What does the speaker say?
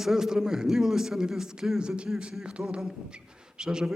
Сестрами гнівалися невістки, зяті всі, хто там ще живий.